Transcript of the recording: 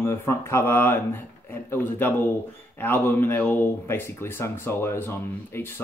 The front cover, and it was a double album, and they all basically sung solos on each